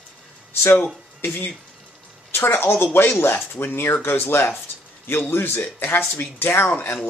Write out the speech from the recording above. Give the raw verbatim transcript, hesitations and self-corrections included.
So if you turn it all the way left when near goes left, you'll lose it. It has to be down and left.